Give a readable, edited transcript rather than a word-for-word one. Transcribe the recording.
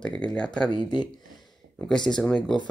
Che li ha traditi. Comunque sì, secondo me Golf.